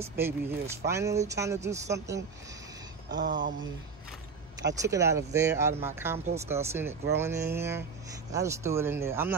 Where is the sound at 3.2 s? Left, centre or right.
Right.